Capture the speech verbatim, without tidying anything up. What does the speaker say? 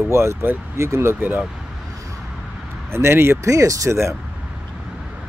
It was, but you can look it up. And then he appears to them.